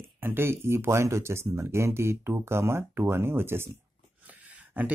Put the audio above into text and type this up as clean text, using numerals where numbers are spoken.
అంటే ఈ పాయింట్ వచ్చేసింది మనకి. ఏంటి? 2, 2 అని వచ్చేసింది. అంటే.